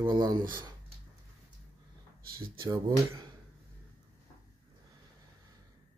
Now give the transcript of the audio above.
Ланос. Сентябрь.